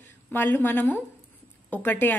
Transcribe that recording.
వాళ్ళు మనము ఒకటే.